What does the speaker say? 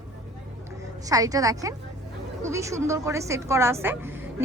শাড়িটা দেখেন, খুবই সুন্দর করে সেট করা আছে।